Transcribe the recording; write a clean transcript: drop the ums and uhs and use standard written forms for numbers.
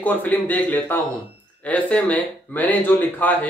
और फिल्म देख लेता हूँ। ऐसे में मैंने जो लिखा है।